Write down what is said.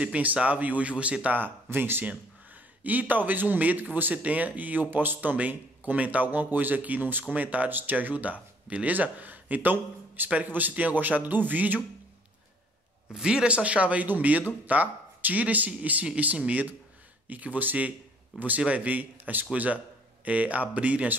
Pensava e hoje você está vencendo. E talvez um medo que você tenha, e eu posso também comentar alguma coisa aqui nos comentários te ajudar, beleza? Então, espero que você tenha gostado do vídeo. Vira essa chave aí do medo, tá? Tira esse medo e que você vai ver as coisas abrirem as